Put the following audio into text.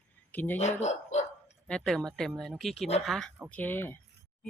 กินเยอะๆลูก แม่เติมมาเต็มเลยน้องกี้กินนะคะ โอเค